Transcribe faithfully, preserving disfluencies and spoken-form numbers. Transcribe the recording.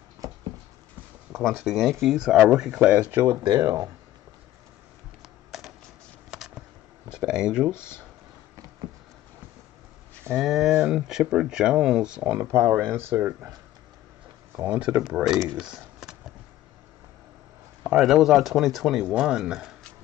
Going to the Yankees. Our rookie class, Jo Adell. To the Angels. And Chipper Jones on the power insert. Going to the Braves. All right, that was our twenty twenty-one.